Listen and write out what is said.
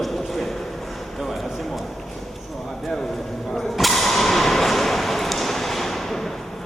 Пошли. Давай, гасимо. Що, а де ви?